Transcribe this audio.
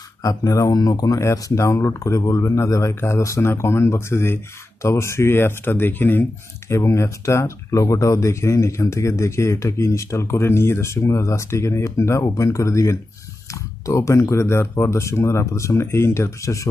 আপনারা অন্য কোনো অ্যাপস ডাউনলোড করে বলবেন না যে ভাই কাজ হচ্ছে না কমেন্ট বক্সে যেয়ে। তো অবশ্যই অ্যাপসটা দেখে নিন এবং অ্যাপসটার লোগোটাও দেখে নিন। এখান থেকে দেখে এটাকে ইনস্টল করে নিয়ে দর্শক বন্ধুরা জাস্ট এখানে আপনারা ওপেন করে দিবেন। তো ওপেন করে দেওয়ার পর দর্শক বন্ধুরা আপনাদের সামনে এই ইন্টারফেসটা শো।